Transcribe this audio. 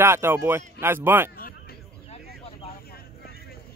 Shot though, boy. Nice bunt.